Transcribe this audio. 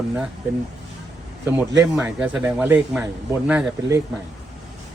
นะเป็น สมุดเล่มใหม่ก็แสดงว่าเลขใหม่ บนน่าจะเป็นเลขใหม่